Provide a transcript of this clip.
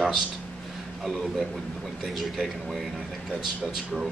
Adjust a little bit when things are taken away, and I think that's growth.